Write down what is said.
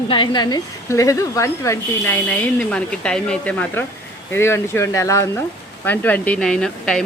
9 అని లేదు, 1:29 అయింది మనకి టైం అయితే మాత్రం. ఇదిగోండి చూడండి ఎలా ఉందో, 1:29 టైం.